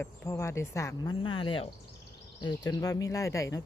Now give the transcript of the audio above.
เพราะว่าได้สร้างมันมาแล้ว จนว่ามีรายได้เนาะ